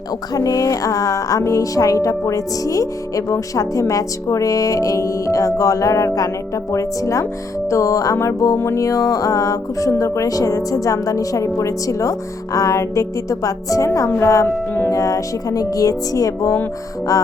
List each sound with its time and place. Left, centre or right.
0.3 s speech: left
7.7 s music: left
8.5 s speech: left
14.2 s music: left
14.8 s speech: left